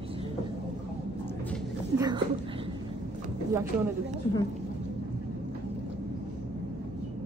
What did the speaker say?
You actually want to do this? Mm-hmm.